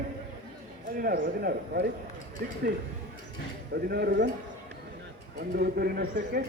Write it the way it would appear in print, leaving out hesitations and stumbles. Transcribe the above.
16, 16, ಸಾರಿ, 16, 16 run, ಒಂದು ಉದ್ದರಿ ನಷ್ಟಕ್ಕೆ.